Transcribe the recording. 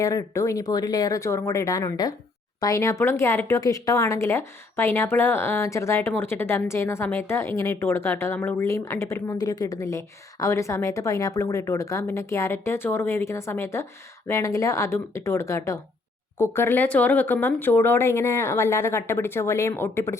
Layer ഇട്ടു. ഇനിയിപ്പോൾ ഒരു ലെയർ ചോറും കൂടെ ഇടാനുണ്ട്. പൈനാപ്പിളും ക്യാരറ്റും ഒക്കെ ഇഷ്ടമാണെങ്കിൽ പൈനാപ്പിൾ ചെറുതായിട്ട് മുറിച്ചിട്ട് ദം ചെയ്യുന്ന സമയത്ത് ഇങ്ങനെ ഇട്ട് കൊടുക്കാം കേട്ടോ. നമ്മൾ ഉള്ളിയും അണ്ടിപ്പരിപ്പ് മുന്തിരിയൊക്കെ ഇടുന്നില്ലേ, ആ ഒരു സമയത്ത് പൈനാപ്പിളും കൂടി ഇട്ട് കൊടുക്കാം. പിന്നെ ക്യാരറ്റ് ചോറ് വേവിക്കുന്ന സമയത്ത് വേണമെങ്കിൽ അതും ഇട്ട് കൊടുക്കാം കേട്ടോ. കുക്കറിൽ ചോറ് വെക്കുമ്പം ചൂടോടെ ഇങ്ങനെ വല്ലാതെ കട്ട പിടിച്ച പോലെയും ഒട്ടിപ്പിടിച്ച.